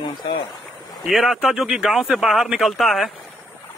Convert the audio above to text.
ये रास्ता जो कि गांव से बाहर निकलता है।